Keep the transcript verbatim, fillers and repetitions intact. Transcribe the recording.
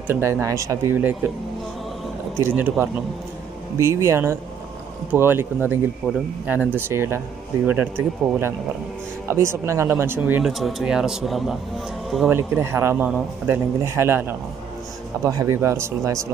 അടുത്തുണ്ടായിരുന്ന ആയിഷ ബീവിയിലേക്ക് തിരിഞ്ഞിട്ട് പറഞ്ഞു, ബീവിയാണ് പുകവലിക്കുന്നതെങ്കിൽ പോലും ഞാൻ എന്ത് ചെയ്യൂല, ബീവിയുടെ അടുത്തേക്ക് പോകില്ല എന്ന് പറഞ്ഞു. അപ്പോൾ ഈ സ്വപ്നം കണ്ട മനുഷ്യൻ വീണ്ടും ചോദിച്ചു, യാ റസൂലല്ലാഹ്, പുകവലിക്കൽ ഹറാമാണോ അതല്ലെങ്കിൽ ഹലാലാണോ? അപ്പോൾ ഹബീബ റസൂലുള്ളാഹി.